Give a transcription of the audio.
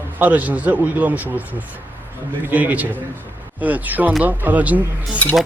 Aracınıza uygulamış olursunuz. Videoya geçelim. Evet, şu anda aracın subap